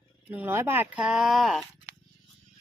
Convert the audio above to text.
100 บาทค่ะ